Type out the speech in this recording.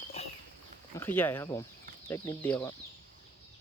ไม่ค่อยใหญ่ครับผม เล็กนิดเดียวครับ